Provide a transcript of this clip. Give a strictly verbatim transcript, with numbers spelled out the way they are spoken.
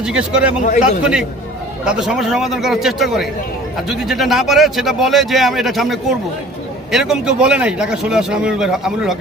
জিজ্ঞেস করে এবং তাৎক্ষণিক তাদের সমস্যা সমাধান করার চেষ্টা করে। আর যদি যেটা না পারে সেটা বলে যে আমি এটা সামনে করব। এরকম কেউ বলে নাই ঢাকা ষোলো আসন আমিনুল আমিনুল হক।